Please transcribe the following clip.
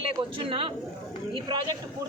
వచ్చున్నా ఈ ప్రాజెక్టు పూర్తి.